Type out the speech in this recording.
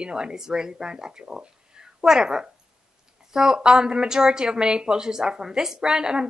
You know, an Israeli brand after all. Whatever. So the majority of my nail polishes are from this brand, and I'm